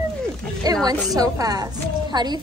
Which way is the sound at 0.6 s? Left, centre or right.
Centre.